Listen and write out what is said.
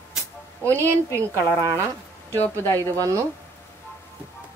Onion pink കളറാണ്. Top ഇതാ ഇത് വന്നു.